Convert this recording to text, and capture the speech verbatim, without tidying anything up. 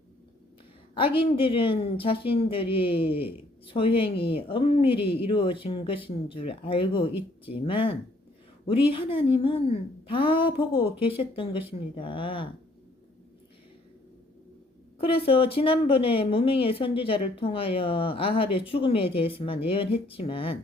악인들은 자신들이 소행이 엄밀히 이루어진 것인 줄 알고 있지만 우리 하나님은 다 보고 계셨던 것입니다. 그래서 지난번에 무명의 선지자를 통하여 아합의 죽음에 대해서만 예언했지만.